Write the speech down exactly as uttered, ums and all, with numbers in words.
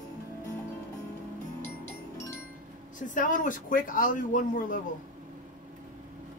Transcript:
Since that one was quick, I'll do one more level.